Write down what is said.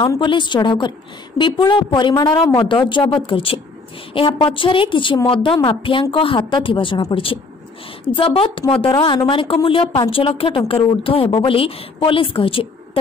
Town police ଚଢ଼ାଉ କରି ବିପୁଳ ପରିମାଣର ମଦ ଜବତ କରିଛି। ଏହା ପଛରେ କିଛି ମଦ ମାଫିଆଙ୍କ ହାତ ଥିବା ଜଣାପଡ଼ିଛି। ଜବତ ମଦର ଆନୁମାନିକ ମୂଲ୍ୟ 5 ଲକ୍ଷ ଟଙ୍କାରୁ ଉର୍ଦ୍ଧ୍ୱ ହେବ ବୋଲି ପୋଲିସ କହିଛି।